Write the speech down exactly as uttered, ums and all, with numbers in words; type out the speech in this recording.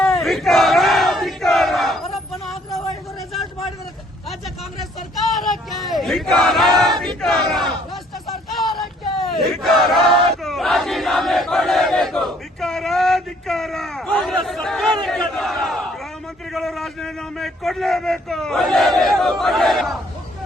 ಧಿಕ್ಕಾರ, ಧಿಕ್ಕಾರ. ಪರಪ್ಪನ ಅಗ್ರಹಾರ ಇದು ರೆಸಾರ್ಟ್ ಮಾಡಿದ ರಾಜ್ಯ ಕಾಂಗ್ರೆಸ್ ಸರ್ಕಾರಕ್ಕೆ, ಧಿಕ್ಕಾರ, ಧಿಕ್ಕಾರ. ರಾಷ್ಟ್ರ ಸರ್ಕಾರಕ್ಕೆ ಧಿಕ್ಕಾರ, ಧಿಕ್ಕಾರ. ಗೃಹ ಮಂತ್ರಿಗಳು ರಾಜೀನಾಮೆ ಕೊಡಲೇಬೇಕು.